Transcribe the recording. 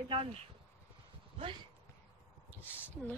What?